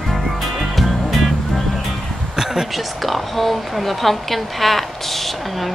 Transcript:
I just got home from the pumpkin patch and I